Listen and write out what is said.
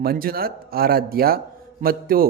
ಮಂಜುನಾಥ್ ಆರಾಧ್ಯ ಮತ್ತು.